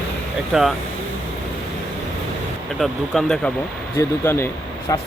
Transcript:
একটা দোকান দেখাবো, যে দোকানে।